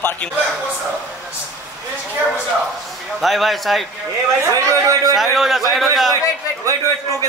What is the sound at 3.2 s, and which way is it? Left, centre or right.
Speech, centre.